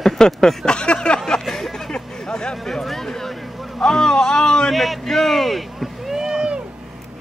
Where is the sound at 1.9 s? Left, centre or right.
Left.